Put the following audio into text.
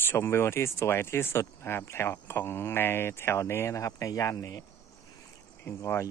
ชมวิวที่สวยที่สุดนะครับแถวของในแถวนี้นะครับในย่านนี้ ก็